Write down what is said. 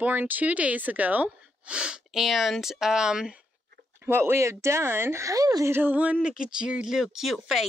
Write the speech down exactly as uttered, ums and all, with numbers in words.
born two days ago, and um, what we have done, hi little one, look at your little cute face.